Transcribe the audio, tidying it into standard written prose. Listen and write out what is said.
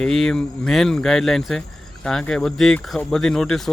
એ main guideline છે, કારણ કે બધી બધી નોટિસ.